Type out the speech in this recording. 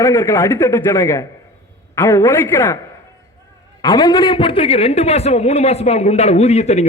ஜனங்க இருக்கலாம், அடித்தட்டு ஜனங்க, அவன் உழைக்கிறான். அவங்களையும் பொறுத்த வரைக்கும் 2 மாசமா 3 மாசமா அவங்க உண்டான ஊதியத்தை நீங்க.